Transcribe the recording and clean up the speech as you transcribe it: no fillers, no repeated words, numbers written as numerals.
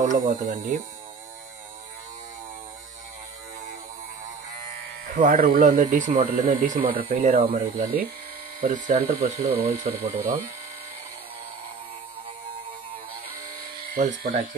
உள்ளே போகிறதுக்காண்டி வாட்டர் உள்ளே வந்து டிசி மோட்டர்லேருந்து DC motor failure ஆகாமல் இருக்கிறதுக்காண்டி ஒரு சென்டர் பொசிஷனில் ஒரு ஹோல்ஸ் ஒன்று போட்டுக்கிறோம். ஹோல்ஸ் போட்டாச்சு.